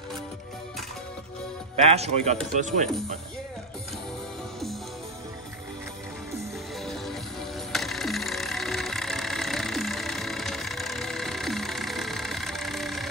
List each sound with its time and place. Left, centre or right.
1.9 s speech: right
7.7 s vehicle: centre